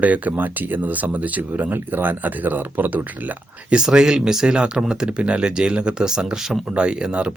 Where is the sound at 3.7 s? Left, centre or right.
Centre.